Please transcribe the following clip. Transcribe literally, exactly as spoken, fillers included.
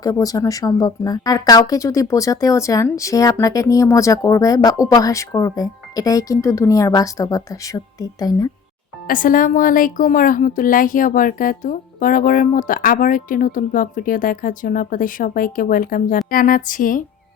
বোঝানো সম্ভব না। আর কাউকে যদি বোঝাতেও যান, সে আপনাকে নিয়ে মজা করবে বা উপহাস করবে। এটাই কিন্তু দুনিয়ার বাস্তবতা, সত্যি, তাই না? আসসালামু আলাইকুম রহমতুল্লাহি আবরকাতু। বরাবরের মতো আবার একটি নতুন ব্লগ ভিডিও দেখার জন্য আপনাদের সবাইকে welcome জানাচ্ছি।